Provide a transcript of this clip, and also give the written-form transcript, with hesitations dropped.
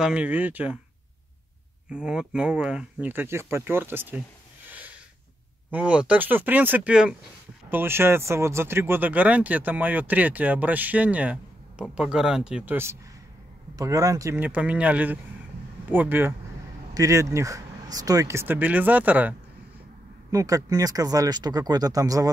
Сами видите, вот новая, никаких потертостей. Вот, так что, в принципе, получается, вот за 3 года гарантии, это мое третье обращение по гарантии. То есть по гарантии мне поменяли обе передних стойки стабилизатора. Ну, как мне сказали, что какой-то там завод.